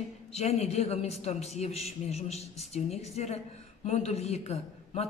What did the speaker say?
Және Lego Mindstorms EV3 мен жұмыс істеу негіздері. Модуль 2.